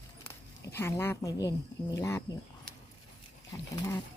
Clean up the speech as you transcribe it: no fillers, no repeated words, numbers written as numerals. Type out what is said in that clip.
ไปทานลาบมื้อเย็นมีลาบอยู่ ทานกันลาบ